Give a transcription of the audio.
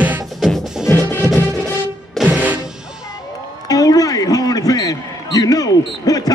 All right, Hornet fan, you know what time.